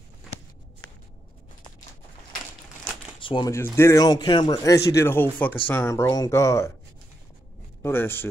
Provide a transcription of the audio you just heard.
This woman just did it on camera and she did a whole fucking sign, bro. On God. Know that shit.